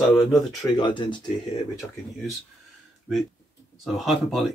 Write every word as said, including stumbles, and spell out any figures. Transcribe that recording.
So another trig identity here which I can use. So hyperbolic.